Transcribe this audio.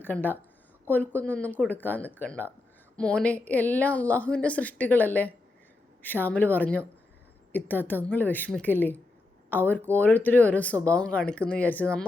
നിൽക്കണ്ട, ഓൽക്കൊന്നൊന്നും കൊടുക്കാൻ നിൽക്കണ്ട മോനെ, എല്ലാം അള്ളാഹുവിന്റെ സൃഷ്ടികളല്ലേ. ഷാമിൽ പറഞ്ഞു, ഇത്താ തങ്ങൾ വിഷമിക്കല്ലേ, അവർക്ക് ഓരോരുത്തരും ഓരോ സ്വഭാവം കാണിക്കുന്നു വിചാരിച്ച്.